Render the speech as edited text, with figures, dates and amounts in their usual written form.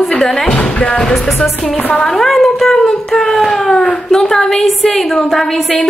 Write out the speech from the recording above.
Dúvida, né? Das pessoas que me falaram, ah, não tá vencendo, não tá vencendo.